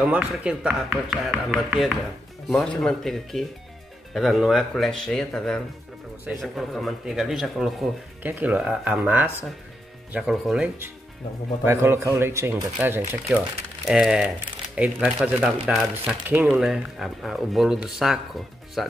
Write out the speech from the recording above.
Eu mostro aqui a manteiga. Mostra a manteiga aqui. Tá vendo? Não é a colher cheia, tá vendo? Pra vocês, já colocou a manteiga ali, já colocou... O que é aquilo? A massa. Já colocou o leite? Não, vou botar Vai colocar o leite ainda, tá, gente? Aqui, ó. Ele vai fazer do saquinho, né? O bolo do saco.